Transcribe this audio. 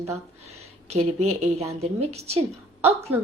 Kelebeği eğlendirmek için aklına.